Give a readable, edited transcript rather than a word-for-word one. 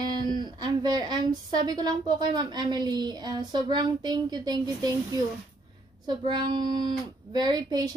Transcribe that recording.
And sabi ko lang po kay Ma'am Emily, sobrang thank you, thank you, thank you. Sobrang very patient.